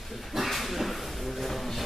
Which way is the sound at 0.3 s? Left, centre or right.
Centre.